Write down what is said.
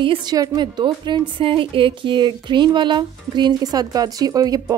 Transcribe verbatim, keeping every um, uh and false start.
इस शर्ट में दो प्रिंट्स हैं, एक ये ग्रीन वाला, ग्रीन के साथ गाजरी, और ये।